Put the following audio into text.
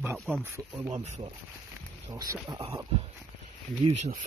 About 1 foot by 1 foot. So I'll set that up. I'm using a